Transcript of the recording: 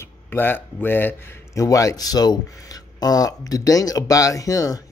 Black, red, and white. So the thing about him.